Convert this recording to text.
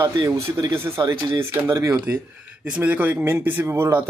आती है उसी तरीके से सारी चीज़ें इसके अंदर भी होती है। इसमें देखो एक main PCB board आता।